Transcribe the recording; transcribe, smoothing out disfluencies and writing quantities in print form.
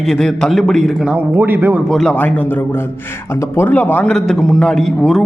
இது தள்ளுபடி இருக்குன்னா ஓடி போய் ஒரு பொருளை வாங்கிட்டு வந்துடக்கூடாது. அந்த பொருளை வாங்குறதுக்கு முன்னாடி ஒரு